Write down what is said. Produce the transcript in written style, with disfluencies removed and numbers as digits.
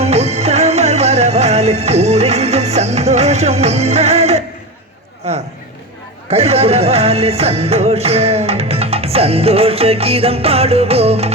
உத்தமர் வரவாலே ஊரெங்கும் சந்தோஷம் உன்னத கையில கொடுங்க. வரவாலே சந்தோஷ சந்தோஷ கீதம் பாடுவோம்.